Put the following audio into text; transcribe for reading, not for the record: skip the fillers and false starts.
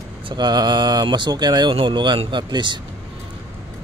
Saka mas okay na yun hulugan at least.